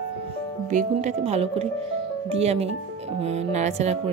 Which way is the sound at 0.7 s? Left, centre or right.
Centre.